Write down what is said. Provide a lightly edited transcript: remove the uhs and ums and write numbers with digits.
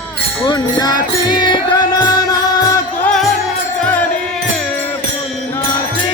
पुण्याची गणना कोण करी, पुण्याची.